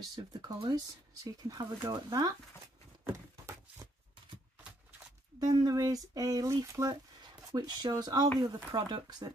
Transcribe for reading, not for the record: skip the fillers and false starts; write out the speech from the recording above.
Of the colours, so you can have a go at that. Then there is a leaflet which shows all the other products that